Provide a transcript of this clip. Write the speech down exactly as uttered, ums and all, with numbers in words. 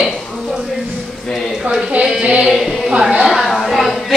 Ve. ¿Por qué ve pared?